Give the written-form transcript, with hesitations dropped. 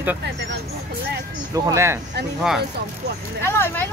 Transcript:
แต่ตอนลูกคนแรก ลูกคนแรก อันนี้ คุณพ่อ 2 ขวบเลย อร่อยไหม?